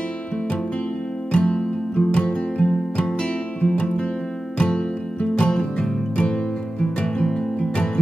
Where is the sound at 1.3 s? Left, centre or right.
Left.